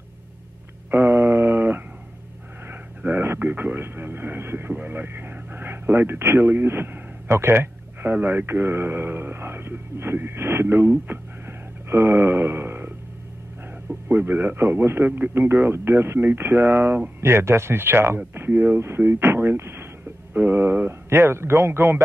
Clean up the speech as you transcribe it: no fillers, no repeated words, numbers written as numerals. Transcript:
That's a good question. Let's see who I like. I like the Chili's. Okay. I like let's see, Snoop. Wait a minute. What's that? Them girls, Destiny Child. Yeah, Destiny's Child. Yeah, TLC, Prince. Yeah, going back.